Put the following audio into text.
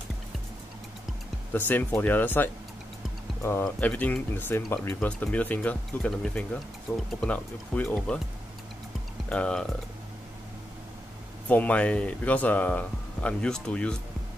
The same for the other side. Everything in the same but reverse the middle finger. Look at the middle finger. So open up, you pull it over. Because I'm used to use